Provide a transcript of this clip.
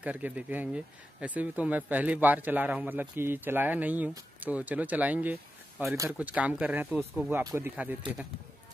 करके देखेंगे। ऐसे भी तो मैं पहली बार चला रहा हूँ, मतलब कि चलाया नहीं हूँ, तो चलो चलाएंगे। और इधर कुछ काम कर रहे हैं तो उसको वो आपको दिखा देते हैं।